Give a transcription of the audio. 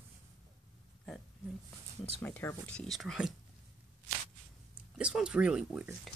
That's my terrible cheese drawing. This one's really weird.